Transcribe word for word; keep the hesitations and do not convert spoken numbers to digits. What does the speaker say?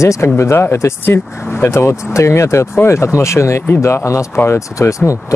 Здесь как бы, да, это стиль, это вот три метра отходишь от машины, и да, она спалится. То есть, ну,